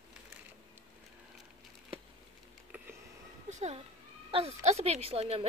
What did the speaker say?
What's that? That's a baby slug, never mind.